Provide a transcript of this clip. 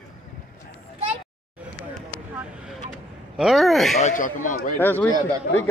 All right. All right, y'all, come on. Ready? As we big.